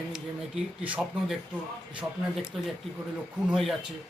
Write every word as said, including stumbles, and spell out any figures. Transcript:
যে মেয়েটি একটি স্বপ্ন দেখতো, স্বপ্নে দেখতো যে একটি করে লোক খুন হয়ে যাচ্ছে।